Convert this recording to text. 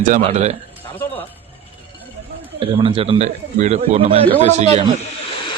5-ാം വാർഡിലെ രമണൻ ചേട്ടന്റെ വീട് പൂർണ്ണമായും കത്തിച്ചിരിക്കുകയാണ്.